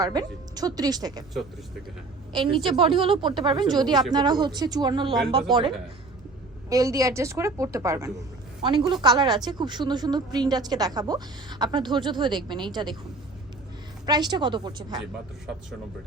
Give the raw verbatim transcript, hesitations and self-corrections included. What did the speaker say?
পারবেন ছত্রিশ থেকে। ছত্রিশ থেকে, হ্যাঁ। এর নিচে বডি হলেও পড়তে পারবেন, যদি আপনারা হচ্ছে চুয়ান্ন লম্বা পরেন, হ্যাঁ। বেল দিয়ে অ্যাডজাস্ট করে পড়তে পারবেন। অনেকগুলো কালার আছে, খুব সুন্দর সুন্দর প্রিন্ট আজকে দেখাবো, আপনার ধৈর্য ধরে দেখবেন। এইটা দেখুন, প্রাইসটা কত পড়ছে ভাই? মাত্র সাতশো নব্বই।